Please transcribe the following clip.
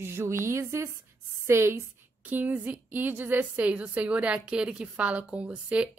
Juízes 6, 15 e 16. O Senhor é aquele que fala com você.